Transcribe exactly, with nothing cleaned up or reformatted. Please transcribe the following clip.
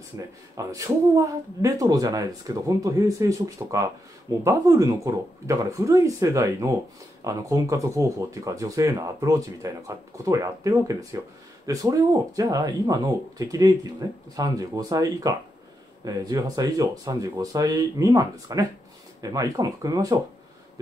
ですね、あの昭和レトロじゃないですけど、本当平成初期とか、もうバブルの頃、だから古い世代の、あの婚活方法っていうか、女性へのアプローチみたいなことをやってるわけですよ。で、それを、じゃあ今の適齢期のね、さんじゅうごさい以下、えー、じゅうはっさい以上、さんじゅうごさい未満ですかね。えー、まあ以下も含めましょう。